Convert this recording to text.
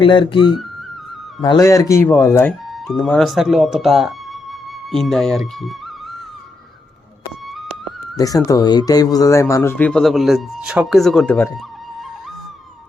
আর কি ভালোই আর কি পাওয়া যায়, কিন্তু মানুষ থাকলে অতটা ই নাই আর কি। দেখছেন তো, এইটাই বোঝা যায় মানুষ বিপদে পড়লে সবকিছু করতে পারে।